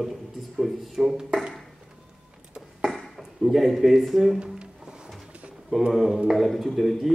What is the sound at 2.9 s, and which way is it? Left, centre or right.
Speech, centre.